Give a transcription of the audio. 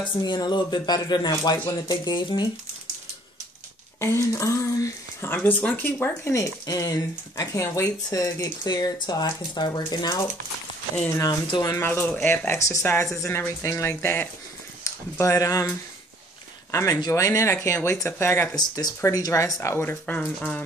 Me in a little bit better than that white one that they gave me. And I'm just going to keep working it. And I can't wait to get cleared so I can start working out and doing my little ab exercises and everything like that. But I'm enjoying it. I can't wait to play. I got this pretty dress I ordered from